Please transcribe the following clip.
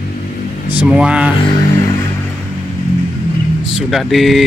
Semua sudah di.